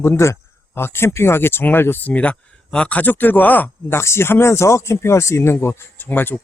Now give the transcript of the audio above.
분들 캠핑하기 정말 좋습니다. 가족들과 낚시하면서 캠핑할 수 있는 곳 정말 좋고.